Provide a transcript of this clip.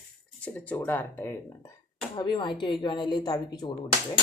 ഇച്ചിരി ചൂടാറട്ടെ വരുന്നുണ്ട്. തവി മാറ്റി വയ്ക്കുവാണെങ്കിൽ തവിക്ക് ചൂട് പിടിക്കുവേ.